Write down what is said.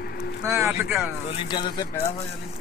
Nah, te quedas. Tú limpias este pedazo, yo limpio.